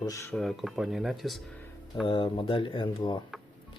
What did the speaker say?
Також компанії Netis, модель N2.